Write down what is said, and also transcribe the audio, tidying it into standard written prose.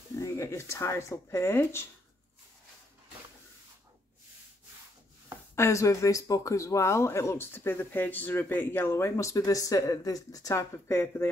And you get your title page. As with this book as well, it looks to be the pages are a bit yellow. It must be the type of paper they